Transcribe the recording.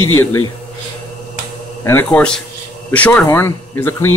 Immediately. And of course, the Shorthorn is a clean